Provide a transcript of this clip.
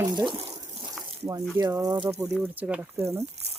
ഉണ്ട്. വണ്ടി ആകെ പൊടി പിടിച്ച് കിടക്കുകയാണ്.